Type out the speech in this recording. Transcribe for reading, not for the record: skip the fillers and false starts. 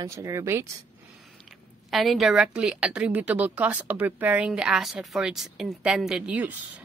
And rebates. Any directly attributable cost of repairing the asset for its intended use.